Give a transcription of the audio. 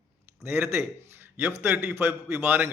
നേരത്തെ F-35 വിമാനങ്ങൾ.